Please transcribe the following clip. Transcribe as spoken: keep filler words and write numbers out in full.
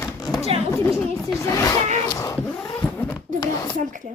Czemu ty mi się nie chcesz zamykać? Dobra, zamknę.